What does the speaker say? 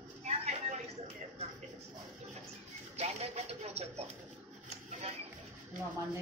Lawmman.